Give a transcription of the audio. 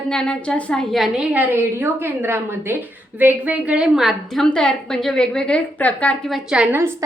तंत्रज्ञानाच्या साह्याने या रेडिओ केंद्रामध्ये वेगवेगळे माध्यम तयार, म्हणजे वेगवेगळे प्रकार किंवा चॅनल्स.